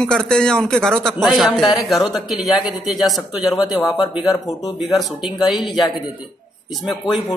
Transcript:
करते हैं या उनके घरों तक पहुंचाते हैं? नहीं, हम डायरेक्ट घरों तक के ले जाके देते, जहाँ सख्त जरूरत है वहाँ पर बिगर फोटो बिगर शूटिंग का ही ले जाके देते। इसमें कोई।